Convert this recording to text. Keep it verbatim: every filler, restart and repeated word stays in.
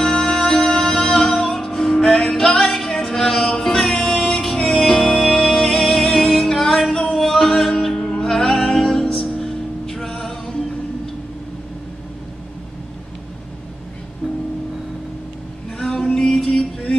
And I can't help thinking I'm the one who has drowned. Now knee deep in.